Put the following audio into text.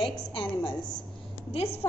Animals. This